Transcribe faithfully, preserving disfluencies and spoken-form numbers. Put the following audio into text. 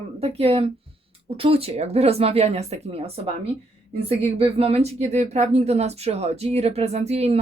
Takie uczucie jakby rozmawiania z takimi osobami. Więc tak jakby w momencie, kiedy prawnik do nas przychodzi i reprezentuje inną